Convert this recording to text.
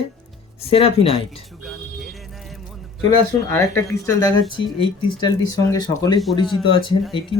সেরাফিনাইট। চলে আসুন আর একটা ক্রিস্টাল দেখাচ্ছি। এই ক্রিস্টালটির সঙ্গে সকলেই পরিচিত আছেন। এটি